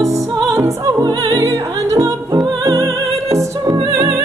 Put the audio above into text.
The sun's away and the bird is stray.